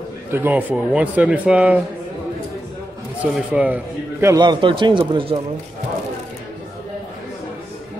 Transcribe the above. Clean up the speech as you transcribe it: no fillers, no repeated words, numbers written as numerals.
They're going for 175. 175. Got a lot of 13s up in this jump, man.